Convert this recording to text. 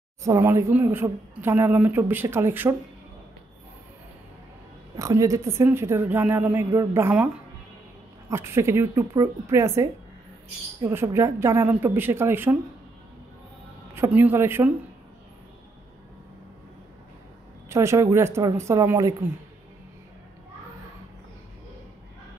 আসসালামু আলাইকুম। এগুলো সব জানে আলমের 24-এর কালেকশন। এখন যে দেখতেছেন সেটা হলো জানে আলম এগুলোর ব্রাহ্মা, 800 কেজি একটু উপরে আছে। এগুলো সব জানে আলম 24-এর কালেকশন, সব নিউ কালেকশন। সবাই সবাই ঘুরে আসতে পারবেন। আসসালামু আলাইকুম।